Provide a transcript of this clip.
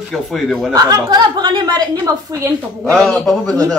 Kɛ foyi de wala. A kana baga ne ma dɛ, ne ma foyi kɛ ni Papu ko. Ah, Papu bɛ ne.